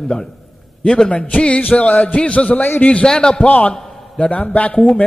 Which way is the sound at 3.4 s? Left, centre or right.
Left.